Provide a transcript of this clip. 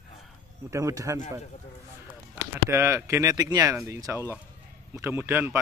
Mudah-mudahan 4. Ada genetiknya nanti insya Allah. Mudah-mudahan 4.